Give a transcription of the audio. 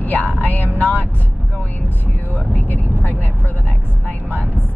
Yeah, I am not going to be getting pregnant for the next 9 months.